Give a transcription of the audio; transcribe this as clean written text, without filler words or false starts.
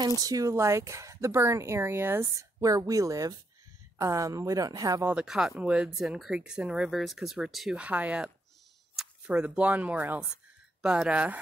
Into like the burn areas where we live. We don't have all the cottonwoods and creeks and rivers because we're too high up for the blonde morels. But